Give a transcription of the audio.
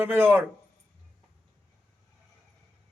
9వ ward.